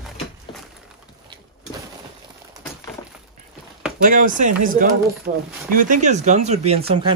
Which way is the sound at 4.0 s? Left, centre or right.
Right.